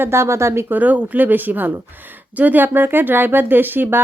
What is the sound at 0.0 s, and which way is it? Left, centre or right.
Speech, right.